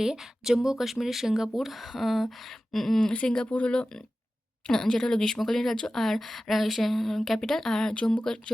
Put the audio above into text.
জম্মু ও কাশ্মীরের সিঙ্গাপুর হলো যেটা হলো গ্রীষ্মকালীন রাজ্য আর ক্যাপিটাল। আর জম্মু।